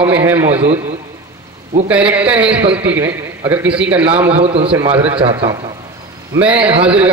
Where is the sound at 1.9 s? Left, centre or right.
Centre.